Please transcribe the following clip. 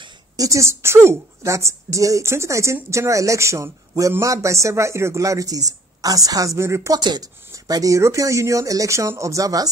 It is true that the 2019 general election were marred by several irregularities, as has been reported by the European Union election observers.